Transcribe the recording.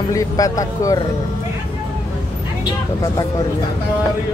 Beli batagor. Batagornya.